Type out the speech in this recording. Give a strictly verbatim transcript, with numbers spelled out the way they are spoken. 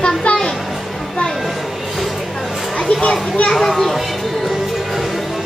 Kanpai. Kanpai. Así que, ¿qué haces así?